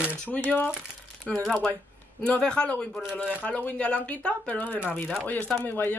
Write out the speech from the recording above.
El suyo. No, está guay. No es de Halloween, porque lo de Halloween ya lo han quitado, pero es de Navidad. Oye, está muy guay.